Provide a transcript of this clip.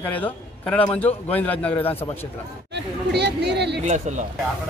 ಕರೆಯೋದು. ಕನ್ನಡ ಮಂಜು, ಗೋವಿಂದರಾಜನಗರ ವಿಧಾನಸಭಾ ಕ್ಷೇತ್ರ. ಗ್ಲಾಸ್ ಅಲ್ಲ.